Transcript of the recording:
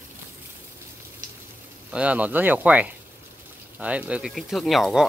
Đấy là nó rất là khỏe. Đấy, với cái kích thước nhỏ gọn.